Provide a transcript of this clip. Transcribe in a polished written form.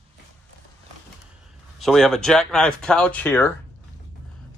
So we have a jackknife couch here.